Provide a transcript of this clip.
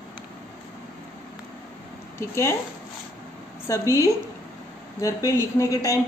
ठीक है, सभी घर पे लिखने के टाइम।